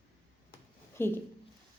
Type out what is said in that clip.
ಹೀಗೆ.